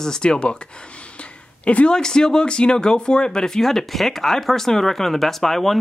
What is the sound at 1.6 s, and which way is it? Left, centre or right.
Speech, left.